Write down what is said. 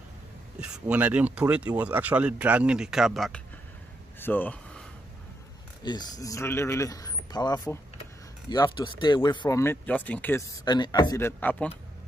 When I didn't put it, it was actually dragging the car back. So it's really, really powerful. You have to stay away from it just in case any accident happen.